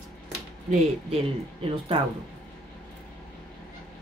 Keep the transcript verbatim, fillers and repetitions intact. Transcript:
De, de, de los Tauros.